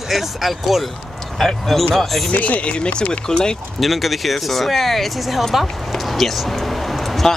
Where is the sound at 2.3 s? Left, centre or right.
Left; by 3.5 s centre.